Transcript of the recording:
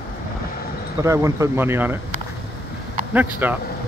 But I wouldn't put money on it. Next stop.